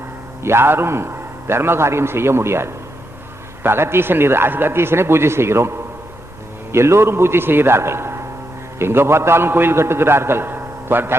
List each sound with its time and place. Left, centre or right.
0.4 s a man's voice: right
6.7 s a man's voice: right